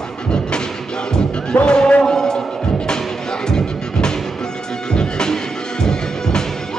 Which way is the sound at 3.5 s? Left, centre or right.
Centre.